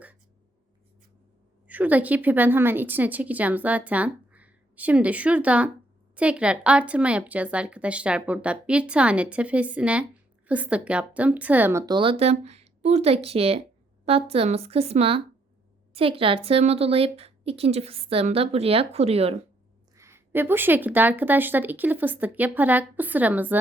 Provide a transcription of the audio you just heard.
Şuradaki ipi ben hemen içine çekeceğim zaten. Şimdi şuradan tekrar artırma yapacağız arkadaşlar. Burada bir tane tepesine fıstık yaptım. Tığımı doladım. Buradaki battığımız kısma tekrar tığımı dolayıp ikinci fıstığımı da buraya kuruyorum. Ve bu şekilde arkadaşlar ikili fıstık yaparak bu sıramızı